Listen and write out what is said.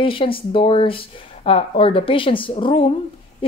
Patient's doors or the patient's room.